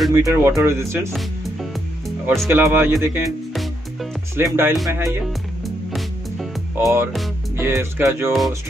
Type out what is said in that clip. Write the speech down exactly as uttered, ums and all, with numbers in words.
Metre water resistance. और इसके अलावा ये देखें, स्लिम डायल में है ये, और ये इसका जो।